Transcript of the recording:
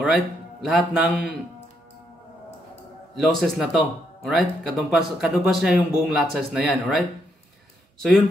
Alright? Lahat ng losses na to. Alright? Katumbas niya yung buong lot size na yan. Alright? So yun.